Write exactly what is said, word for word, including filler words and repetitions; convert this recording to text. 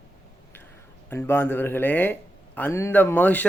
அன்பார்ந்தவர்களே, அந்த மஹ்ஷர்.